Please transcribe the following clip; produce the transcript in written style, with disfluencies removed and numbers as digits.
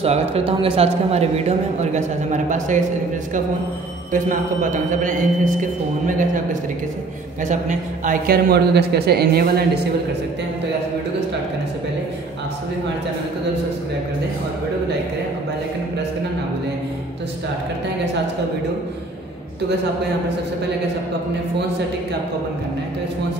स्वागत करता हूँ गाइस आज के हमारे वीडियो में। और गाइस आज हमारे पास है इन्फिनिक्स का फ़ोन। तो इसमें आपको बताऊँगा अपने इन्फिनिक्स के फ़ोन में कैसे आप किस तरीके से कैसे अपने आई केयर मोड को कैसे enable and disable कर सकते हैं। तो गाइस वीडियो को स्टार्ट करने से पहले आप सभी हमारे चैनल को जरूर सब्सक्राइब कर दें और वीडियो को लाइक करें और bell icon press करना ना भूलें। तो स्टार्ट करते हैं गाइस आज का वीडियो। तो गाइस आपको यहाँ पर सबसे पहले गाइस आपको अपने फ़ोन सेटिंग का आपको ओपन करना है। तो इस फ़ोन